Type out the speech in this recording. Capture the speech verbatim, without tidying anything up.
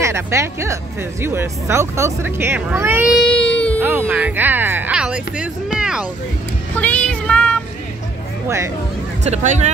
I had to back up because you were so close to the camera. Please. Oh my God. Alex's mouth. Please, Mom. What? To the playground?